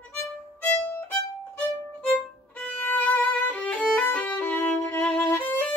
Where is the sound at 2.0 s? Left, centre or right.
Left.